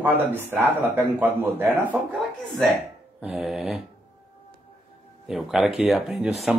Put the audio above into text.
Quadro abstrato, ela pega um quadro moderno, ela faz o que ela quiser. É. Tem o cara que aprende o samba.